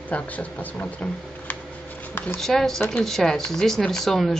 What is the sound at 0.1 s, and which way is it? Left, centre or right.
Speech, centre.